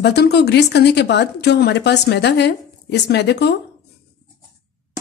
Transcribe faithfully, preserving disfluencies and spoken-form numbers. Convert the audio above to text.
बर्तन को ग्रीस करने के बाद जो हमारे पास मैदा है, इस मैदे को।